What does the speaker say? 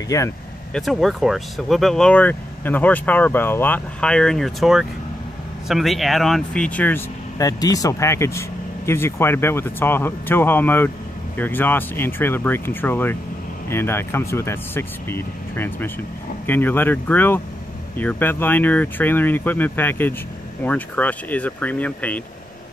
Again, it's a workhorse, a little bit lower in the horsepower, but a lot higher in your torque. Some of the add-on features, that diesel package gives you quite a bit with the TowHaul mode, your exhaust and trailer brake controller, and it comes with that 6-speed transmission. Again, your lettered grille, your bed liner, trailering equipment package, Orange Crush is a premium paint.